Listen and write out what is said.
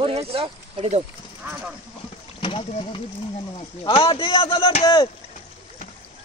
হ্যাঁ ঠিক আছে, লড়ছে।